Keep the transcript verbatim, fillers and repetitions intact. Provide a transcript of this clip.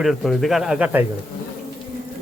എടുത്തോളൂ. ഇത് കട്ടായിക്കോളൂ.